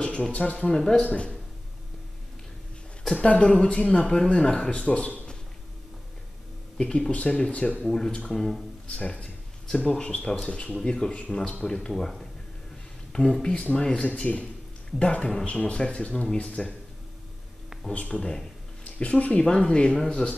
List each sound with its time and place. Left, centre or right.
0.0 s speech: centre
3.2 s speech: left
6.8 s speech: centre
8.8 s a sound: left
9.9 s speech: left
11.9 s speech: centre
13.1 s speech: centre
17.9 s speech: left